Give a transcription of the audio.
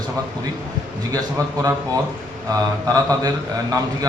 জিজ্ঞাসাবাদ করি। জিজ্ঞাসাবাদ করার পর তারা তাদের নাম ঠিকানা।